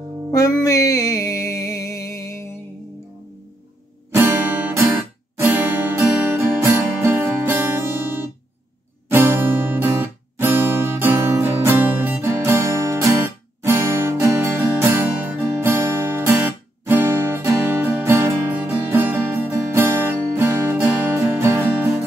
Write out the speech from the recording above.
With me.